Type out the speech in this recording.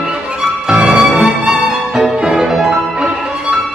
(no speech)